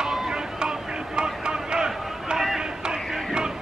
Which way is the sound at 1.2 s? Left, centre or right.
Right.